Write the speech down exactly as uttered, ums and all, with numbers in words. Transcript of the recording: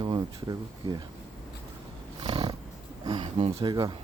오늘 출애굽기 모세가.